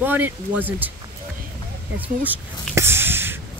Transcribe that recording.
But it wasn't. It's.